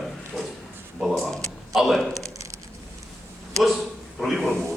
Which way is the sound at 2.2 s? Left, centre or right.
Right.